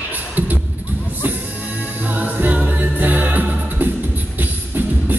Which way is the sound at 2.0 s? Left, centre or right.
Right.